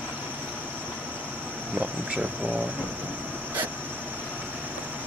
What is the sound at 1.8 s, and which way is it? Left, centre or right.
Speech, right.